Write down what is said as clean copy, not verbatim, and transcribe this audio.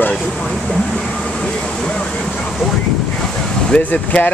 Visit.